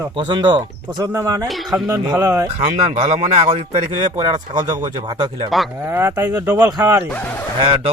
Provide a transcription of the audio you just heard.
পছন্দ? পছন্দ মানে খানদান ভালো হয়। খানদান ভালো মানে আগত ইফতারি খেলে, পরে আর ছাগল জব করছে, ভাতও খিলাবে। হ্যাঁ, তাই তো ডবল খাওয়ারই। হ্যাঁ।